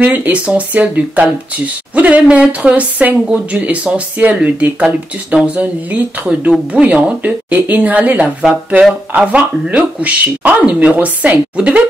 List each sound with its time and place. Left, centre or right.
0.0 s speech: right
4.8 s speech: centre
5.6 s speech: right